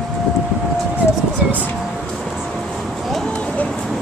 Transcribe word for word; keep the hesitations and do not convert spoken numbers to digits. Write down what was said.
Scissors.